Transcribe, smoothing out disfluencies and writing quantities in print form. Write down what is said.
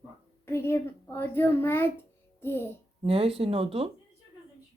Benim adım Edi. Ne senin adın?